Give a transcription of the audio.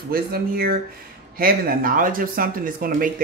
Wisdom here, having the knowledge of something is going to make